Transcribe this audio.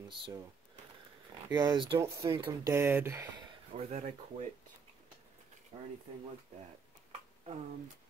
So you guys don't think I'm dead or that I quit or anything like that.